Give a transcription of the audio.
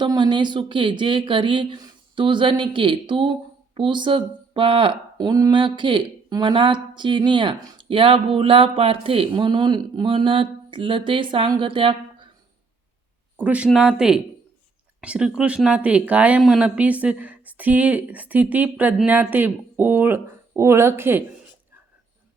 म्हणे सुखे जे करी तुजनिके. तू पुसपा उन्मुखे मनाचिनिया. या बोला पार्थे म्हणतले सांग त्या कृष्णा ते. श्रीकृष्णा ते. काय म्हणपी स्थितप्रज्ञा ते ओळखे.